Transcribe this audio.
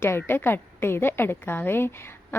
ആയിട്ട് കട്ട് ചെയ്ത് എടുക്കാവേ.